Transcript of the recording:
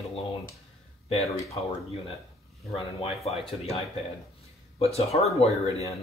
Standalone battery powered unit running Wi-Fi to the iPad. But to hardwire it in,